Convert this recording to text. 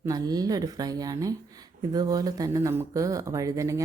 നല്ലൊരു ഫ്രൈ ആണ്. ഇതുപോലെ തന്നെ നമുക്ക് വഴുതനങ്ങ.